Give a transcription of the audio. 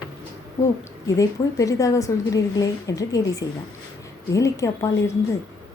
ஓ, இதை போய் பெரிதாக சொல்கிறீர்களே என்று கேலி செய்தான். வேலிக்கு அப்பால் இருந்து.